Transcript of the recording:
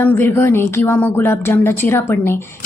विरघळणे किंवा मग गुलाबजामला चिरा पडणे.